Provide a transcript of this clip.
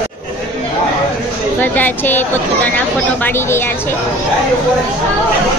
બધા છે પોતપોતાના ફોટો પાડી રહ્યા છે.